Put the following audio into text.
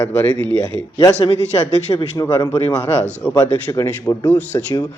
द्वारे दिली आहे. या समितीचे अध्यक्ष विष्णू कारमपुरी महाराज, उपाध्यक्ष गणेश बोड्डू, सचिव.